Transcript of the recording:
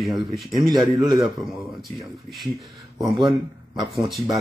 jan reflechi. 1 milya de dola t ap fè m yon ti jan reflechi. Ou konprann? M ap fè yon ti.